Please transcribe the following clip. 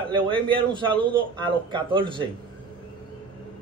Le voy a enviar un saludo a los 14.